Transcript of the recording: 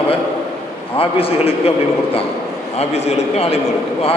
ஆஃபீஸுகளுக்கு அப்படின்னு கொடுத்தாங்க. ஆஃபீஸுகளுக்கு ஆலிமுகளுக்கு. இப்போ.